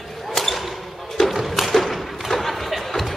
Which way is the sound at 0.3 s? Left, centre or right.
Centre.